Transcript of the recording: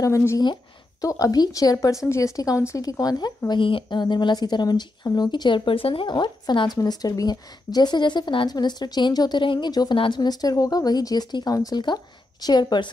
जी हैं। तो अभी chairperson GST council की कौन है? वही है निर्मला सीतारमन जी, हम लोगों की चेयरपर्सन है और फाइनेंस मिनिस्टर भी हैं। जैसे जैसे finance minister change होते रहेंगे, जो फाइनेंस मिनिस्टर होगा वही जीएसटी काउंसिल का चेयरपर्सन।